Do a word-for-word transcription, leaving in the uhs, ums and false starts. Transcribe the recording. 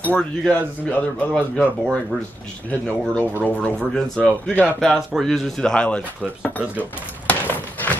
Forward to you guys, it's gonna be other, otherwise it's kind of boring. We're just, just hitting over and over and over and over again. So you gotta fast forward, you just see the highlighted clips. Let's go.